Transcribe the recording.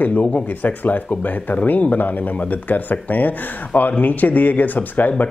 लोगों की sex life को बेहतरीन बनाने में मदद कर सकते हैं। और नीचे दिए गए सब्सक्राइब।